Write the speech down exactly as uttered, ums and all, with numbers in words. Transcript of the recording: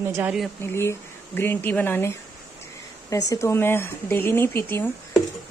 मैं जा रही हूँ अपने लिए ग्रीन टी बनाने। वैसे तो मैं डेली नहीं पीती हूँ।